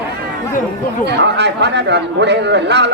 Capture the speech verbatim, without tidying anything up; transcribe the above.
เอาไอ้พระดอนผู้ใดเอิ้นเล่า